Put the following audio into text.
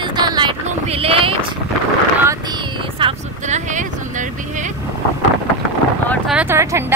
The Laitlum village बहुत ही साफ सुथरा है, सुंदर भी है और थोड़ा थोड़ा ठंडा।